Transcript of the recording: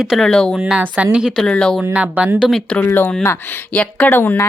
స్నేహితులలో ఉన్న, సన్నిహితులలో ఉన్న, బంధుమిత్రుల్లో ఉన్న, ఎక్కడ ఉన్నా.